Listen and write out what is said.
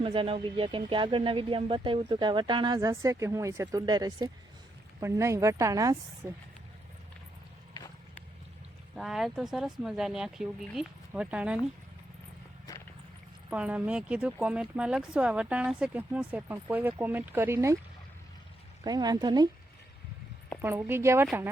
મજાના ઉગી ગયા, કેમ કે આગળના વિડીયોમાં બતાવ્યું હતું કે આ વટાણા જ હશે કે હું હશે, તુડાર હશે, પણ નહીં, વટાણા જ છે. તો આ તો સરસ મજાની આખી ઉગી ગઈ વટાણાની. પણ મેં કીધું કોમેન્ટમાં લખશો આ વટાણા છે કે શું છે, પણ કોઈએ કોમેન્ટ કરી નહીં. કંઈ વાંધો નહીં, પણ ઉગી ગયા વટાણા.